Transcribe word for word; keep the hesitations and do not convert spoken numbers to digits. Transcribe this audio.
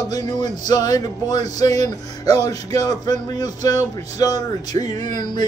Something new inside, the boy saying, Alex, you gotta fend for yourself. Your daughter cheated and me.